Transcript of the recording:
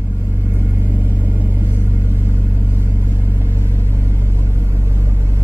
(no speech)